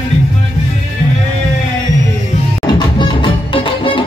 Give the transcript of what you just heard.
(no speech)